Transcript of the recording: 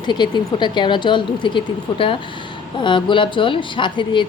থেকে 3 ফোঁটা কেওড়া জল, 2 থেকে 3 ফোঁটা গোলাপ জল, সাথে দিয়ে।